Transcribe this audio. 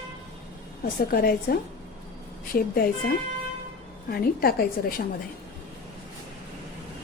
असं करायचं, शेप द्यायचा आणि टाकायचं रशामध्ये.